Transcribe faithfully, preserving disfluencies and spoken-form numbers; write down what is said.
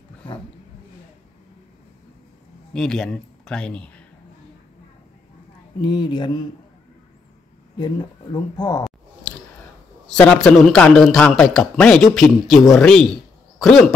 ครับ นี่เหรียญใครนี่ นี่เหรียญ เหรียญหลวงพ่อ สนับสนุนการเดินทางไปกับแม่ยุพินจิวเวลรี่ เครื่อง